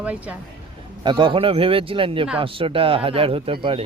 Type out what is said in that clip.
সবাই চায়। আর কখনো ভেবেছিলেন যে 500টা হাজার হতে পারে?